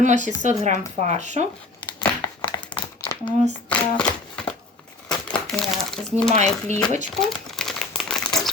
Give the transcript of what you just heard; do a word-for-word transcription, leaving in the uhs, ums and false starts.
шістсот грам фаршу. Ось так. Я знімаю плівочку.